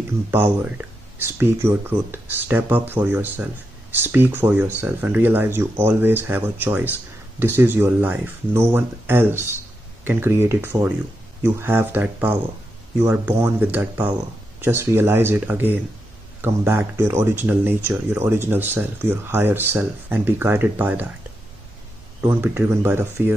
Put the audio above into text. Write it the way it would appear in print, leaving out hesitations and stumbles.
Empowered. Speak your truth. Step up for yourself. Speak for yourself and realize you always have a choice. This is your life. No one else can create it for you. You have that power. You are born with that power. Just realize it again. Come back to your original nature, your original self, your higher self, and be guided by that. Don't be driven by the fear.